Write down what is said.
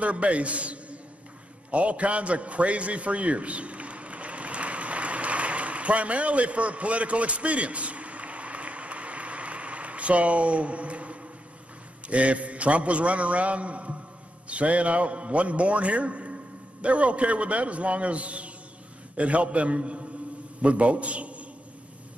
Their base all kinds of crazy for years, primarily for political expedience. So if Trump was running around saying I wasn't born here, they were okay with that as long as it helped them with votes.